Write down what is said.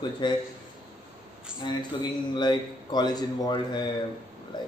कुछ है and it's looking like college involve है, लाइक।